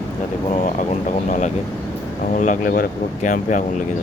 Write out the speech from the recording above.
যাতে কোনো আগুন টাগুন না লাগে। আগুন লাগলে পরে পুরো ক্যাম্পে আগুন লেগে যাবে।